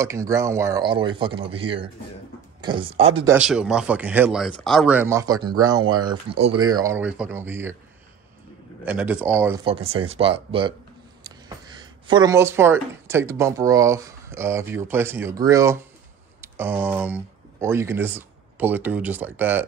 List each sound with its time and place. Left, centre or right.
0.0 s speech: centre
3.3 s speech: centre
6.8 s speech: centre
8.8 s speech: centre